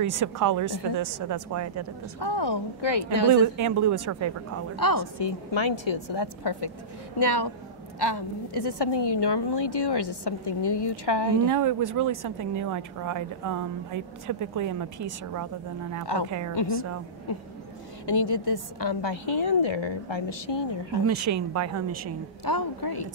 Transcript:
Of colors for this, so that's why I did it this way. Oh, great. And blue is her favorite color. Oh, see, mine too, so that's perfect. Now, is this something you normally do, or is this something new you tried? No, it was really something new I tried. I typically am a piecer rather than an appliquer, so. And you did this by hand or by machine? Or how? Machine, by home machine. Oh, great.